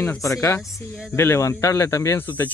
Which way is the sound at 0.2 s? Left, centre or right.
Left.